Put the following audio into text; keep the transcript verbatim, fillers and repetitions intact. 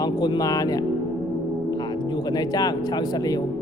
บางคนมาเนี่ย อยู่กับนายจ้างชาวอิสราเอล